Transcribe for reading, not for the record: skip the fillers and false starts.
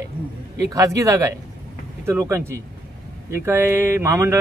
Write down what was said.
ही खाजगी जागा आहे इथं लोकांची, ही काय महामंडळ.